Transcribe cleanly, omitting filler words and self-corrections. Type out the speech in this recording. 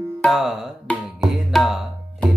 ता न गे ना।